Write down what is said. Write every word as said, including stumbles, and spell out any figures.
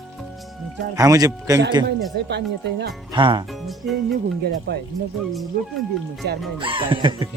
मग चार हा, म्हणजे कमी कमी चार महिन्याचं पाणी येतंय ना. हा. मग ते निघून गेल्या पाहिजे, मग लोटून देईल मग चार महिने पाणी आलं.